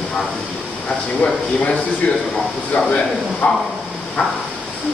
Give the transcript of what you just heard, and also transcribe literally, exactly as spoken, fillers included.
他自己。那请问你们失去了什么？不知道，对不对？好，啊。